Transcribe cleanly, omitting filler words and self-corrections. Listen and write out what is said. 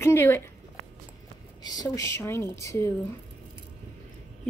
Can do it. So shiny too.